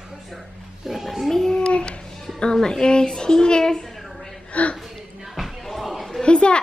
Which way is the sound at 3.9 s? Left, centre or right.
Centre.